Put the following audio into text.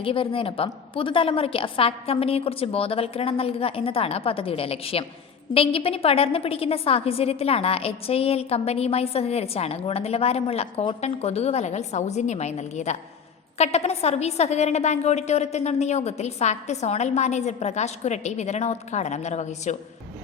നൽകി വരുന്നതിനൊപ്പം പുതുതലമുറയ്ക്ക് ഫാക്ട് കമ്പനിയെക്കുറിച്ച് ബോധവൽക്കരണം നൽകുക എന്നതാണ് പദ്ധതിയുടെ ലക്ഷ്യം. ഡെങ്കിപ്പനി പടർന്നു പിടിക്കുന്ന സാഹചര്യത്തിലാണ് HIL കമ്പനിയുമായി സഹകരിച്ചാണ് ഗുണനിലവാരമുള്ള കോട്ടൺ കൊതുക് വലകൾ സൗജന്യമായി നൽകിയത്. കട്ടപ്പന സർവീസ് സഹകരണ ബാങ്ക് ഓഡിറ്റോറിയത്തിൽ നടന്ന യോഗത്തിൽ fact zonal manager Prakash Kuratti വിതരണോദ്ഘാടനം നിർവഹിച്ചു.